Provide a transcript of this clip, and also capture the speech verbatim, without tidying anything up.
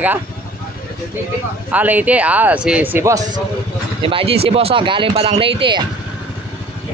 Ka? Ah, Leyte. Ah, si, si boss. Imagine si boss, ah, galing pa ng Leyte.